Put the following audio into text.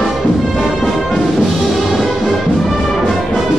(no speech)